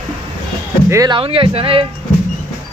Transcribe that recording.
हे लावून घ्यायचं ना हे.